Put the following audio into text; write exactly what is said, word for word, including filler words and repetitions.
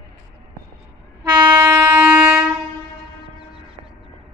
(no speech)